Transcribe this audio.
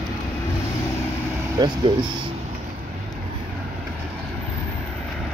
Yes, guys.